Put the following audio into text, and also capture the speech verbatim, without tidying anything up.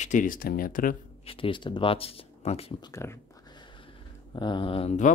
четыреста метров, четыреста двадцать максимум, скажем. Два.